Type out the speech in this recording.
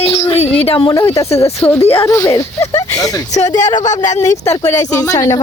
এটা মনে হইতাছে যে সৌদি আরবের, সৌদি আরব আমরা এমনি ইফতার করে আইছি।